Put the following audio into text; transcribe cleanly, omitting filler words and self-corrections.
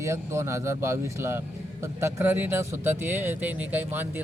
1/2022ला, पण तक्रारींना सुद्धा ते त्यांनी काही मान दिला.